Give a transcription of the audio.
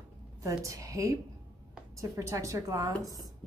The tape to protect your glass.